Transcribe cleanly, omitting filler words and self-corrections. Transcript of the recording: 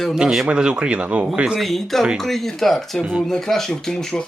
Ні, я маю на увазі Україна. Ну, В Україні, так, в Україні так. Це було найкраще, тому що.